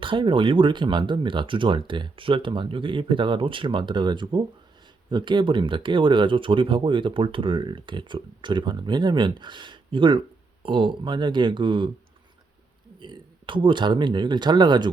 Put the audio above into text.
타입이라고 일부러 이렇게 만듭니다. 주조할 때. 주조할 때만 여기 옆에다가 노치를 만들어 가지고 이걸 깨버립니다. 깨버려 가지고 조립하고 여기다 볼트를 이렇게 조립하는. 왜냐면 이걸 만약에 그 톱으로 자르면요. 이걸 잘라 가지고.